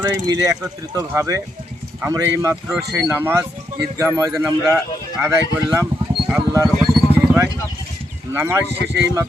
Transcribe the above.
মিলে একত্রিতভাবে আমরা এইমাত্র সেই নামাজ ঈদগাহ ময়দানে আমরা আদায় করলাম আল্লাহর অশেষ কৃপায়। নামাজ শেষে এইমাত্র।